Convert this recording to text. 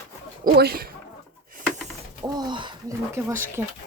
Ой. О, блін, яке важке.